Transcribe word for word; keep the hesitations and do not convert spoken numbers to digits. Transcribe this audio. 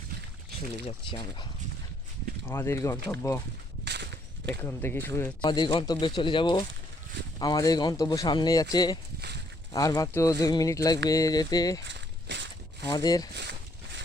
চলে যাচ্ছি আমরা আমাদের গন্তব্য এখান থেকে শুরু হচ্ছে। আমাদের গন্তব্যে চলে যাব। আমাদের গন্তব্য সামনেই আছে, আর মাত্র দুই মিনিট লাগবে যেতে আমাদের।